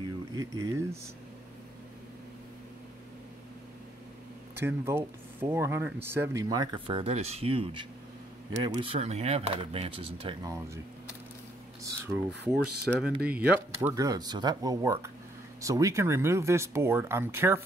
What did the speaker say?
It is 10 volt, 470 microfarad. That is huge. Yeah, we certainly have had advances in technology. So 470, yep, we're good. So that will work. So we can remove this board. I'm careful.